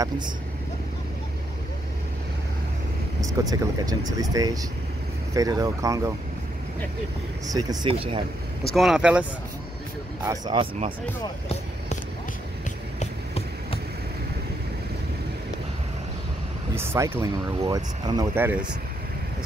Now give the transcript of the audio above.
Happens. Let's go take a look at Gentilly Stage, Faded Old Congo, so you can see what you have. What's going on, fellas? Awesome, awesome, awesome. Recycling rewards. I don't know what that is.